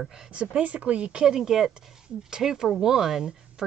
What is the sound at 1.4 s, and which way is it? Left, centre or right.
Speech, centre.